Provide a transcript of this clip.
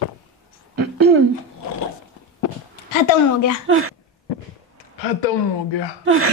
खत्म हो गया। खत्म हो गया।